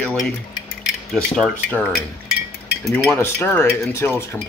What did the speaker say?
Just start stirring. And you want to stir it until it's completely.